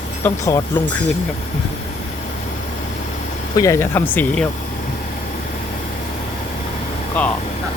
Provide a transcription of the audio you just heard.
ต้องถอดลงคืนครับ ผู้ใหญ่จะทำสีครับ ก็